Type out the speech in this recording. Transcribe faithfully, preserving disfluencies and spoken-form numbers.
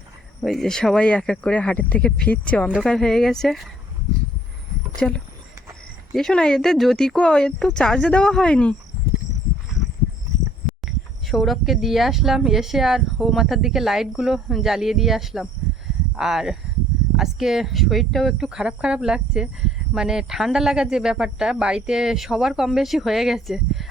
ওই যে সবাই এক এক করে হাটের থেকে ফিরছে, অন্ধকার হয়ে গেছে। চলো এসো না, এতে জ্যোতিকো এর তো চার্জ দেওয়া হয়নি। সৌরভকে দিয়ে আসলাম, এসে আর ও মাথার দিকে লাইটগুলো জ্বালিয়ে দিয়ে আসলাম। আর আজকে শরীরটাও একটু খারাপ খারাপ লাগছে, মানে ঠান্ডা লাগার যে ব্যাপারটা বাড়িতে সবার কম বেশি হয়ে গেছে।